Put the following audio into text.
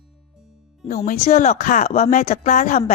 หนูไม่เชื่อหรอกค่ะว่าแม่จะกล้าทำแบบ